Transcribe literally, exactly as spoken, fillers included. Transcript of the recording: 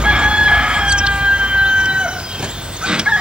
(no speech)